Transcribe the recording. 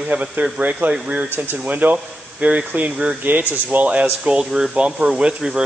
We have a third brake light, rear tinted window, very clean rear gates, as well as gold rear bumper with reverse.